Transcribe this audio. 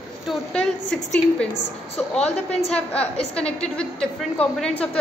Total 16 pins. So all the pins have is connected with different components of the